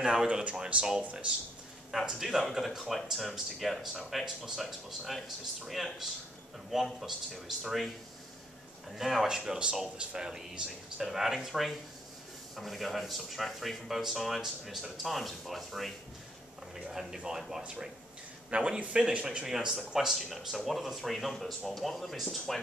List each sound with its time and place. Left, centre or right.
0.0 s speech: centre
0.4 s a man's voice: right
1.9 s speech: centre
6.7 s speech: centre
8.9 s speech: centre
17.1 s speech: centre
18.5 s a man's voice: right; by 22.6 s centre